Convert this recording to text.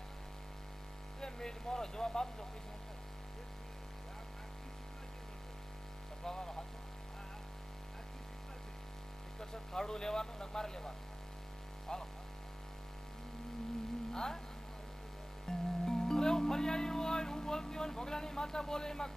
2 minute મોરો જવાબ આપજો, પછી હું કહું. સભાવાળો હાચું? સ્પીકર સર ખાડું લેવાનું ને મારે લેવાનું. હાલો. હા, અરે હું ફરિયાદી હોય, હું બોલતી હોય ને ભોગલાની માતા બોલે એમાં.